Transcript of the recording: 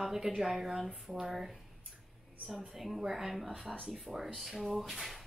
Like a dry run for something where I'm a Fassy 4. So